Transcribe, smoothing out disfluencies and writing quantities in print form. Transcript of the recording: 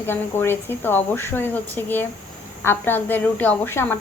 আমি করেছি। তো অবশ্যই হচ্ছে গিয়ে আপনাদের রুটি অবশ্যই আমার।